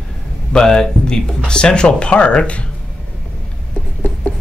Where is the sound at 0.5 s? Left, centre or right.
Centre.